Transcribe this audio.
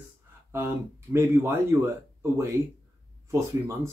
Maybe while you were away for 3 months.